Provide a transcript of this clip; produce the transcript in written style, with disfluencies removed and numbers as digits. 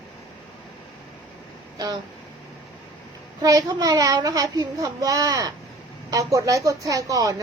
ใครเข้ามาแล้วนะคะ พิมพ์คำว่า กดไลค์กดแชร์ก่อน